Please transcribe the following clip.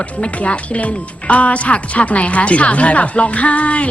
เมื่อกี้ที่เล่น ฉากไหนคะ ที่ ฉากที่แบบร้องไห้